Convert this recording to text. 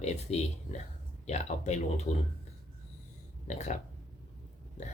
FC นะอย่าเอาไปลงทุน นะครับ นะ